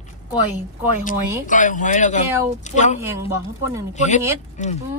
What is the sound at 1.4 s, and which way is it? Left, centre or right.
Speech, left.